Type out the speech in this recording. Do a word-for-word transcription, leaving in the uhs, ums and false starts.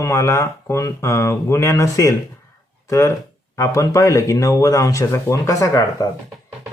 तुम्हाला कोण गुण्या नसेल तर आपण पाहिलं की नव्वद अंशाचा कोन कसा काढतात.